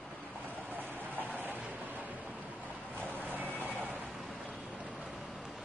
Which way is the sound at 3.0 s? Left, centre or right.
Right.